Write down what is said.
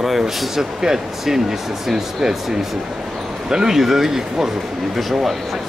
Понравилось. 65, 70, 75, 70. Да люди до таких возрастов не доживают.